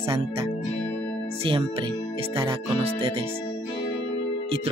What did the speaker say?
Santa siempre estará con ustedes. Y